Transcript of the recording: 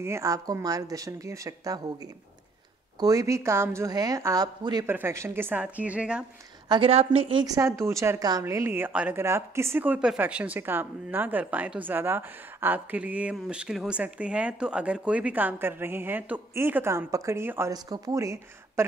आपको मार्गदर्शन की आवश्यकता होगी। कोई भी काम जो है आप पूरे परफेक्शन के साथ कीजिएगा। अगर आपने एक साथ 2-4 काम ले लिए और अगर आप किसी को भी परफेक्शन से काम ना कर पाए तो ज़्यादा आपके लिए मुश्किल हो सकती है। तो अगर कोई भी काम कर रहे हैं तो एक काम पकड़िए और इसको पूरे।